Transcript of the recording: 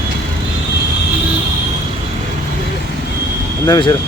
ಒಂದೇ ನಿಮಿಷ ಇರು.